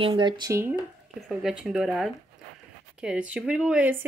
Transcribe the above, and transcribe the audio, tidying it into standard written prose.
Um gatinho, que foi o gatinho dourado, que é tipo esse.